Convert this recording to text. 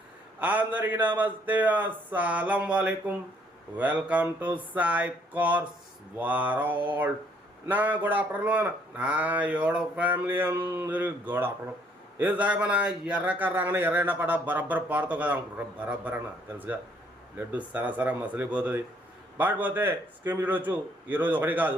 అందరికీ నమస్తే, అస్సలం వాలేకుమ్. Welcome to Sai cars world. నా గుడ్ ఆఫ్టర్నూన్ నా ఏడో ఫ్యామిలీ అందరికి గుడ్ ఆఫ్టర్నూన్. ఏ సాహెబ్ అన్న ఎర్ర కర్రగానే ఎర్ర పడ బరబ్బర పాడుతావు కదా అనుకుంటారు. బరబ్బర అన్న తెలుసుగా, లడ్డు సరసర మసలిపోతుంది. బాటిపోతే స్కీమ్ చూడవచ్చు. ఈరోజు ఒకటి కాదు.